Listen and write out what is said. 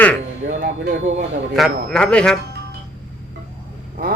เดี๋ยวรับไปเลยโทรมาจากประเทศ ครับ นอก รับเลยครับ อ้